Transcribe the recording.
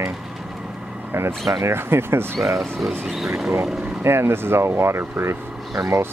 And it's not nearly this fast, so this is pretty cool. And this is all waterproof, or most